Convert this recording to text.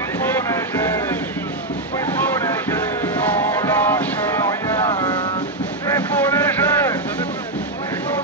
Faut neiger, oui, faut neiger, on lâche rien. Il faut neiger.